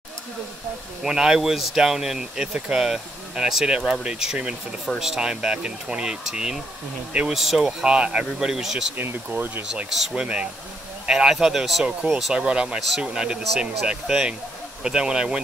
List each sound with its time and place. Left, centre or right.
1.0 s speech: centre
7.8 s speech: centre
8.9 s speech: right
10.0 s speech: centre